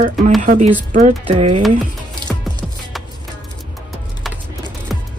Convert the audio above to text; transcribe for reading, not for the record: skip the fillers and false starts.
My hubby's birthday.